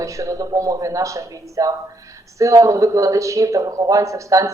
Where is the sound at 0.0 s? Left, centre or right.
Right.